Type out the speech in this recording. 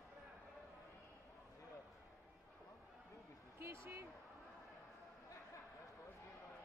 Kishi.